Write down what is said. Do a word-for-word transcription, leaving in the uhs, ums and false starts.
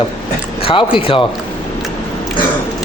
খাও কি খাও?